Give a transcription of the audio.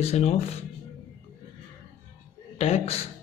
Of tax.